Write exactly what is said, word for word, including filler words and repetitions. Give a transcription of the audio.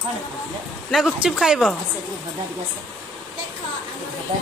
ନା ଗୁପଚୁପ୍ ଖାଇବ?